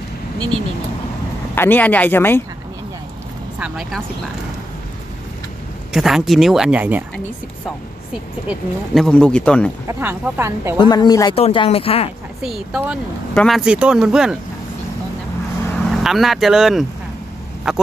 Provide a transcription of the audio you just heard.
นี่นี่นี่นี่ อันนี้อันใหญ่ใช่ไหม ค่ะ อันนี้อันใหญ่390 บาท กระถางกี่นิ้วอันใหญ่เนี่ย อันนี้12 10 11 นิ้ว เนี่ยผมดูกี่ต้นเนี่ย กระถางเท่ากันแต่ว่า เฮ้ยมันมีหลายต้นจังไหมคะ ใช่4ต้น ประมาณ4ต้นเพื่อน ค่ะ4ต้นนะคะ ๆอำนาจเจริญ ค่ะ